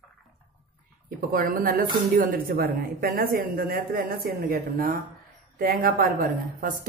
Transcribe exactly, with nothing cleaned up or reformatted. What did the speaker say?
இப்போ குழம்பு நல்லா சுண்டி வந்துடுச்சு பாருங்க. இப்போ என்ன செய்யணும், இந்த நேரத்தில் என்ன செய்யணும்னு கேட்டோம்னா தேங்காய் பால் பாருங்க. ஃபர்ஸ்ட்.